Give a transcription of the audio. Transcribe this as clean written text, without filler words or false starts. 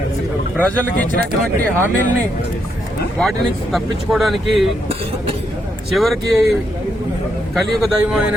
ప్రజలకు ఇచ్చినటువంటి హామీల్ని వాటి నుంచి తప్పించుకోవడానికి చివరికి కలియుగ దైవమైన.